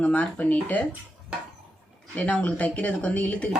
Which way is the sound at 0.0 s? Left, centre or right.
Centre.